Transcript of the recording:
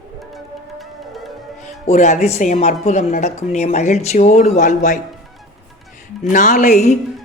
ஒரு அதிசயம் அற்புதம் நடக்கும். நீ மகிழ்ச்சியோடு வாழ்வாய். நாளை.